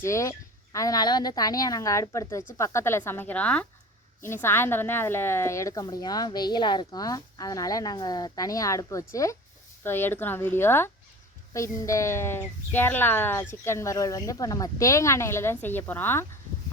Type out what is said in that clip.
அதனால் வந்து தனியாக நாங்கள் அடுப்படுத்து வச்சு பக்கத்தில் சமைக்கிறோம். இனி சாயந்தரம் தான் அதில் எடுக்க முடியும், வெயிலாக இருக்கும். அதனால் நாங்கள் தனியாக அடுப்பு வச்சு இப்போ எடுக்கிறோம் வீடியோ. இப்போ இந்த கேரளா சிக்கன் வறுவல் வந்து இப்போ நம்ம தேங்காய் எண்ணெயில் தான் செய்ய போகிறோம்.